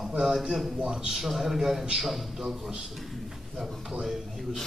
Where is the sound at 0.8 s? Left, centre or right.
Right.